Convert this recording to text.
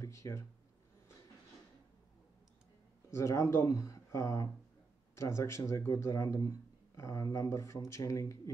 Here. The random transactions, I got the random number from Chainlink.